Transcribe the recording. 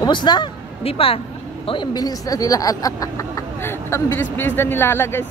Ubos na? Di pa. Oh, yung bilis na nilala. Ang bilis-bilis na nilalagay.